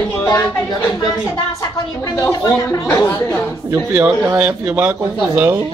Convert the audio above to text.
Dá pra ele filmar, você dá uma sacolinha pra mim, depois dá pra você. E o pior é que ela ia filmar a confusão.